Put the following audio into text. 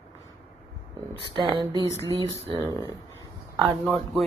These leaves are not going.